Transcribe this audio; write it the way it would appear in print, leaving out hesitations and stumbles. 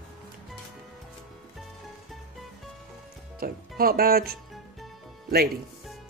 So, heart badge, lady.